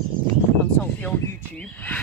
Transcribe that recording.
Consult the old YouTube.